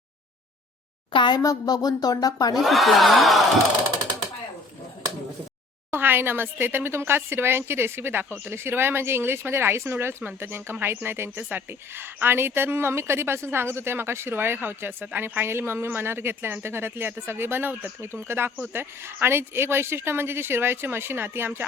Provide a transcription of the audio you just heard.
काय मग बघून तोंडाक पाणी सुटला ना? हाय, नमस्ते. तर मी तुमका आज शिरवायांची रेसिपी दाखवतले. शिरवाया म्हणजे इंग्लिशमध्ये राईस नूडल्स म्हणतात, ज्यांका माहीत नाही त्यांच्यासाठी. आणि तर मी मम्मी कधीपासून सांगत होते म्हाका शिरवाळे खावचे असतात आणि फायनली मम्मी मनावर घेतल्यानंतर घरातली आता सगळी बनवतात. मी तुमका दाखवतोय. आणि एक वैशिष्ट्य म्हणजे जी शिरवाळ्याची मशीन आहे ती आमच्या.